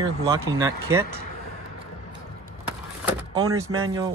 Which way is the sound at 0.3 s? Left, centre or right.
Centre.